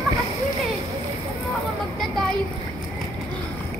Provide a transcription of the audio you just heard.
Makaswim eh. Ano ako magdadive?